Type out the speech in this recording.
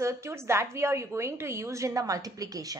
Circuits that we are going to use in the multiplication.